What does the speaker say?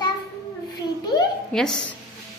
Phoebe? Yes.